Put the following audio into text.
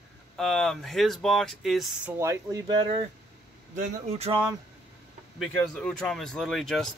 His box is slightly better than the Utrom, because the Utrom is literally just